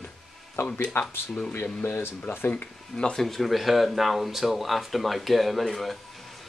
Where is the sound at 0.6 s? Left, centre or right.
Left.